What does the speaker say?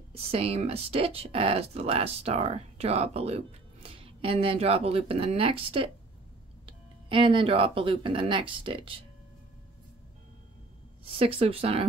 Same stitch as the last star, draw up a loop, and then draw up a loop in the next stitch, and then draw up a loop in the next stitch. 6 loops on our